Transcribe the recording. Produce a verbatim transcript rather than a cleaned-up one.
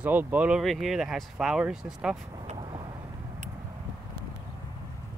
This old boat over here that has flowers and stuff.